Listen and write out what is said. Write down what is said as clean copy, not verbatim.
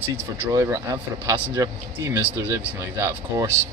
Seats for driver and for the passenger, demisters, everything like that, of course.